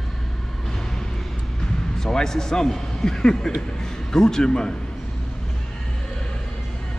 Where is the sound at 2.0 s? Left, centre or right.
Centre.